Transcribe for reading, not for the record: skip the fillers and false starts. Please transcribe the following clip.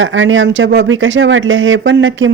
आणि आमच्या बॉबी कशा वाटल्या हे पण नक्की.